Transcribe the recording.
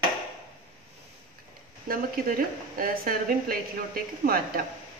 നമുക്കിതൊരു സെർവിങ് പ്ലേറ്റിലോട്ടേക്ക് മാറ്റാം.